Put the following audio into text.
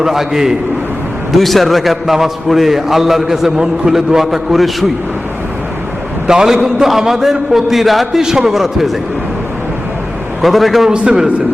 আগে 2-4 রাকাত নামাজ পড়ে আল্লাহর কাছে মন খুলে দোয়াটা করে শুই, তাহলে কিন্তু আমাদের প্রতি রাতই শবে বরাত হয়ে যায়। কথাটা কেমন বুঝতে পেরেছেন?